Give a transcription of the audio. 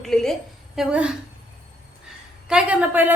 उठलेली आहे. हे बघा, काय करणार पहिला.